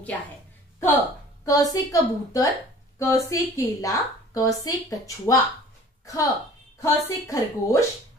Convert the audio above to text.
क्या है? क, क से कबूतर, क से केला, क से कछुआ। ख, ख से खरगोश।